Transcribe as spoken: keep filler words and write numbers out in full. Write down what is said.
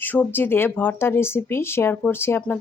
সবজি দিয়ে ভর্তা রেসিপি শেয়ার করছি আপনাদের।